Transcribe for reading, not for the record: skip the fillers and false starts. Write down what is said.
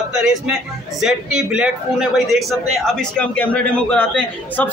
इसमें ZT blade phone है भाई, देख सकते हैं। अब इसका हम कैमरा डेमो कराते हैं। सब।